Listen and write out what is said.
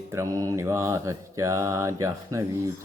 నివాసశ్చ Jahnavi.